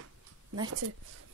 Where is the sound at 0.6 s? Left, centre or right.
Right.